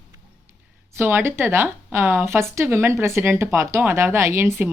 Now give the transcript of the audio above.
So அடுத்ததாக first women president பார்த்தோம், அதாவது ஐஎன்சி.